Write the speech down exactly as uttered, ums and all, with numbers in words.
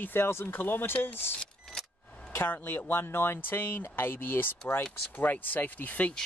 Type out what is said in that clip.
thousand kilometres, currently at one nineteen, A B S brakes, great safety feature.